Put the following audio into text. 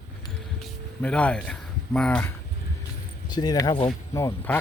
ไม่ได้มาที่นี่นะครับผมโน่นพัก